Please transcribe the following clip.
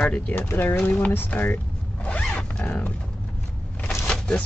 Started yet that I really want to start. This